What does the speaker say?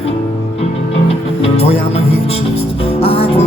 Твоя магічність, I.